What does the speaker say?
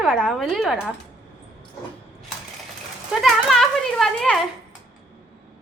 வாடா, வெளியில் வாடா. சொல்லிட்டு அம்மா ஆஃப் பண்ணிடுவாதே.